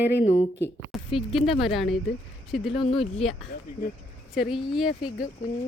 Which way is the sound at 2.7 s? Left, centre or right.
Centre.